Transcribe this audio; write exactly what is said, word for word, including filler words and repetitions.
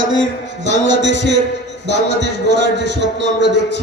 বাংলাদেশের বাংলাদেশ গড়ার যে স্বপ্ন আমরা দেখছি।